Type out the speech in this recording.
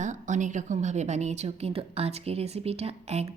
অনেক রকমভাবে বানিয়েছো, কিন্তু আজকের রেসিপিটা।